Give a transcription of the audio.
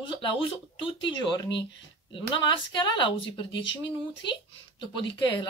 La uso tutti i giorni. Una maschera la usi per 10 minuti, dopodiché la